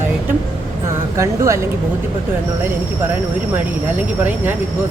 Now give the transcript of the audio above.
ആയിട്ടും കണ്ടു അല്ലെങ്കിൽ ബോധ്യപ്പെട്ടു എന്നുള്ളതിൽ എനിക്ക് പറയാൻ ഒരു മടിയില്ല. അല്ലെങ്കിൽ പറയും ഞാൻ ബിഗ് ബോസ്.